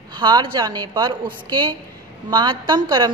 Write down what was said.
हार जाने पर उसके महत्तम कर्म।